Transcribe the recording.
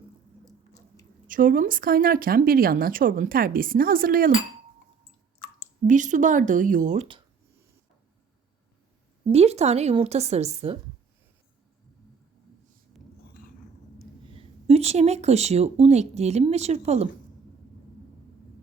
Çorbamız kaynarken bir yandan çorbanın terbiyesini hazırlayalım. 1 su bardağı yoğurt, 1 tane yumurta sarısı, 3 yemek kaşığı un ekleyelim ve çırpalım.